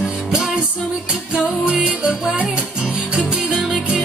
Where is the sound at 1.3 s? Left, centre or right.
Right.